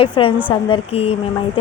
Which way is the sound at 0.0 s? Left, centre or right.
Left.